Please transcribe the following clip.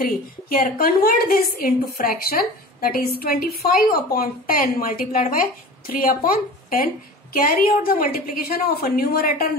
3. Here convert this into fraction, that is 25 upon 10 multiplied by 3 upon 10. Carry out the multiplication of a numerator.